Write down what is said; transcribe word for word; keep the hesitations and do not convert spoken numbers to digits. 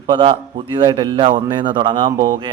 ഇപ്പോൾ അതാ പുതിയതായിട്ടെല്ലാം ഒന്നേന്ന് തുടങ്ങാൻ പോവുകയാണ്.